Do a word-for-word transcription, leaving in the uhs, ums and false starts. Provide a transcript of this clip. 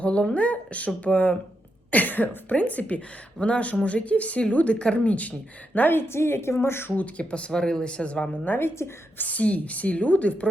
Головне, щоб, е, в принципі, в нашому житті всі люди кармічні. Навіть ті, які в маршрутці посварилися з вами, навіть ті- всі, всі люди в.